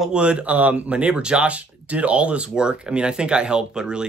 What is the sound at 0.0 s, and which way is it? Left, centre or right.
Speech, centre.